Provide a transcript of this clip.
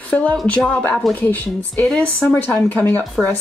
Fill out job applications. It is summertime coming up for us.